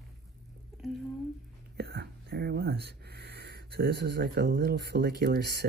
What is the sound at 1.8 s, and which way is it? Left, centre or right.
Speech, right.